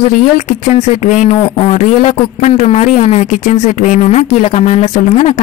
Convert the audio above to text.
Real kitchen set வேணும், ரியலாக cook பண்ணுற மாதிரியான கிச்சன் செட் வேணும்னா கீழே கமெண்டில் சொல்லுங்கள். நான்